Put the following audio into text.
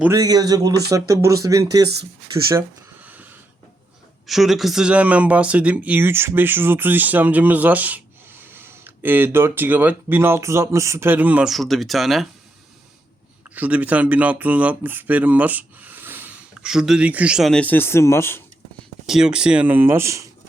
Buraya gelecek olursak da burası benim test köşem. Şöyle kısaca hemen bahsedeyim. i3 530 işlemcimiz var. 4 GB. 1660 Super'im var şurada bir tane. Şurada bir tane 1660 Super'im var. Şurada da 2-3 tane SSD'm var. Kioxia'nım var.